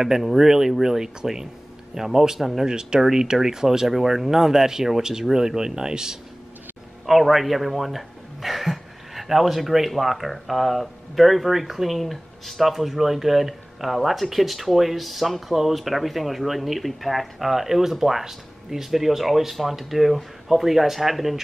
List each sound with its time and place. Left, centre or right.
0.0 s speech: centre
2.7 s speech: centre
7.1 s speech: centre